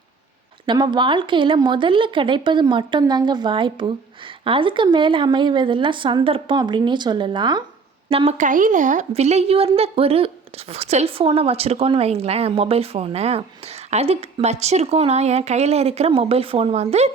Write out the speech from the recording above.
நம்ம வாழ்க்கையில் முதல்ல கிடைப்பது மட்டும்தாங்க வாய்ப்பு. அதுக்கு மேலே அமைவதெல்லாம் சந்தர்ப்பம் அப்படின்னே சொல்லலாம். நம்ம கையில் விலையுயர்ந்த ஒரு செல்ஃபோனை வச்சுருக்கோன்னு வைங்களேன், மொபைல் ஃபோனை அதுக்கு வச்சுருக்கோன்னா என் கையில் இருக்கிற மொபைல் ஃபோன் வந்து.